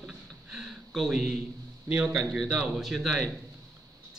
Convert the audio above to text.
各位，你有感觉到我现在？